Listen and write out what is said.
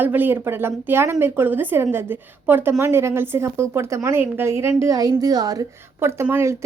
பல்வலி ஏற்படலாம். தியானம் மேற்கொள்வது சிறந்தது. பொருத்தமான நிறங்கள் சிகப்பு. பொருத்தமான எண்கள் 2, 5, 6. பொருத்தமான எழுத்து.